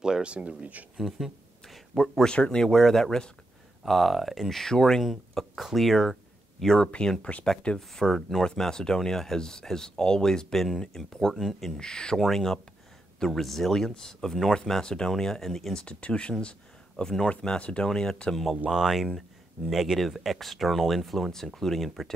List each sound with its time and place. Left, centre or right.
0.0 s speech: centre
0.9 s speech: centre
2.0 s speech: centre
7.2 s speech: left
7.9 s speech: centre
11.8 s speech: centre
15.7 s speech: left
17.0 s speech: centre
17.6 s speech: left
18.7 s speech: centre